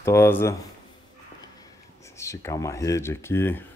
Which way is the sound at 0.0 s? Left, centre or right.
Centre.